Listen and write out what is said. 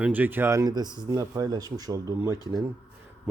Önceki halini de sizinle paylaşmış olduğum makinenin.